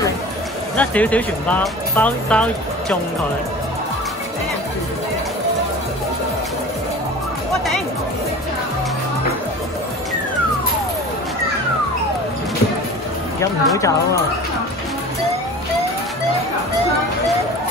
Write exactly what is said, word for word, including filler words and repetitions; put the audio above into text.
一少少全包，包包中佢。我頂！入唔到走啊！